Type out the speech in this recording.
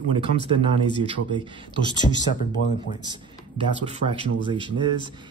When it comes to the non-azeotropic, those two separate boiling points, that's what fractionalization is.